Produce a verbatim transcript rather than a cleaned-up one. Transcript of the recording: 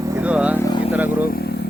ಇದು ಈ ಥರ ಗುರು.